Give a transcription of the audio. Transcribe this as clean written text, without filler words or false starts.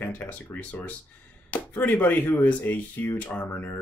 Fantastic resource for anybody who is a huge armor nerd.